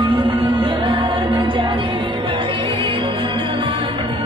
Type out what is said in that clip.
Biar menjadi baik.